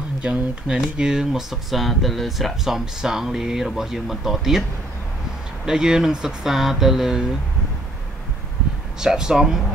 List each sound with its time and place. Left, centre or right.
0.2 s speech: centre
5.7 s speech: centre
9.0 s speech: centre